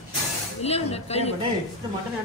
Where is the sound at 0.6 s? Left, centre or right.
Centre.